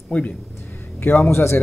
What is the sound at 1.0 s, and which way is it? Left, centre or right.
Speech, left.